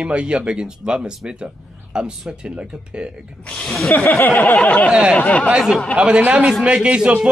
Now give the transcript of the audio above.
Immer hier wegen warmes Wetter. I'm sweating like a pig. Also, aber der Name ist Make.